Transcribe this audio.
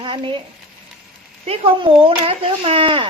อันนี้ ซี่โครงหมูนะ ซื้อมา